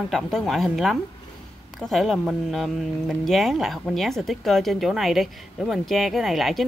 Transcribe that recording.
Trọng tới ngoại hình lắm. Có thể là mình dán lại hoặc mình dán sticker trên chỗ này đi để mình che cái này lại chứ.